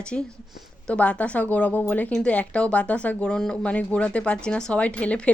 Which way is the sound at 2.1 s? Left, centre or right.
Left.